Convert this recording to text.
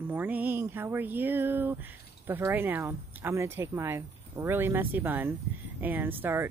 Morning, how are you? But for right now, I'm going to take my really messy bun and start.